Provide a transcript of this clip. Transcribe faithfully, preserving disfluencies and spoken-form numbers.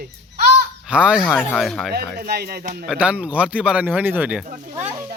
High high high high high. নাই নাই, দান নাই। দান ঘর থেকে বাড়ানি হয়নি তো এটা।